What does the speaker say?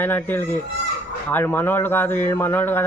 మైనార్టీలకి వాళ్ళు మనోళ్ళు కాదు, వీళ్ళు మనోళ్ళు కాదు.